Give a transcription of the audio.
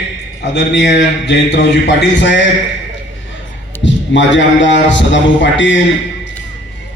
आदरणीय जयंतरावजी पाटील साहेब, माजी आमदार सदाभाऊ पाटील.